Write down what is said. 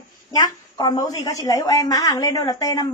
Nhá. Còn mẫu gì các chị lấy hộ em, mã hàng lên đơn là T53.